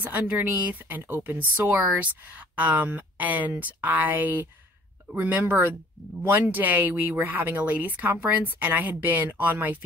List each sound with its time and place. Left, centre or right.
0.0 s speech: right
5.1 s speech: right